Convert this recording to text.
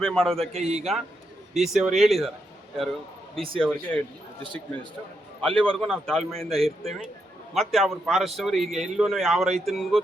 ಮಾಡೋದಕ್ಕೆ ಈಗ DC ಅವರು ಹೇಳಿದ್ದಾರೆ. ಯಾರು DC ಅವರಿಗೆ, ಡಿಸ್ಟ್ರಿಕ್ಟ್ ಮಿನಿಸ್ಟರ್. ಅಲ್ಲಿವರೆಗೂ ನಾವು ತಾಳ್ಮೆಯಿಂದ ಇರ್ತೇವೆ. ಮತ್ತೆ ಅವರು ಫಾರೆಸ್ಟ್ ಅವರು ಈಗ ಎಲ್ಲೂ ಯಾವ ರೈತನಿಗೂ.